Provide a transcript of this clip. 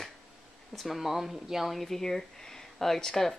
That's my mom yelling if you hear. I just gotta